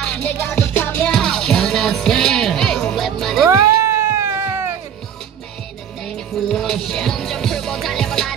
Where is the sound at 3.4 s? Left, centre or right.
Right.